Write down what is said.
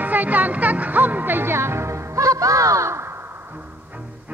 Sei Dank, da kommt er ja. Papa!